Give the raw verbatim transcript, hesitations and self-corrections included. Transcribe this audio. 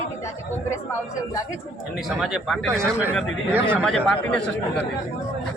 દીધા છે, કોંગ્રેસમાં આવશે એવું લાગે છે? એમની સમાજે પાર્ટીને સસ્પેન્ડ કરી દીધી. એમની સમાજે પાર્ટીને સસ્પેન્ડ કરી દીધી.